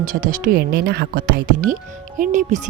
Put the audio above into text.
ಚಮಚದಷ್ಟು ಎಣ್ಣೆನ ಹಾಕೋತಾ ಇದ್ದೀನಿ. ಎಣ್ಣೆ ಬಿಸಿ.